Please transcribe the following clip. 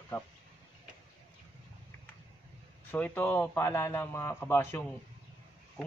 Cap. So ito, paalala mga kabasyong, kung